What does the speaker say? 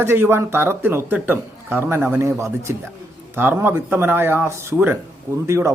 ചെയ്യുവാൻ തരത്തിനൊത്തിട്ടും കർണൻ അവനെ വധിച്ചില്ല. ധർമ്മവിത്തമനായ ആ ശൂരൻ കുന്തിയുടെ